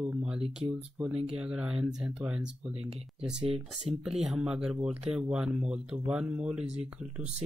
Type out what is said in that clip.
Molecules बोलेंगे, अगर ions हैं तो आयंस बोलेंगे। जैसे सिंपली हम अगर बोलते हैं 1 मोल, तो 1 mole is equal to